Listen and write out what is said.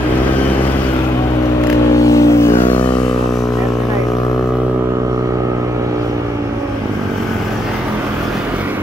39.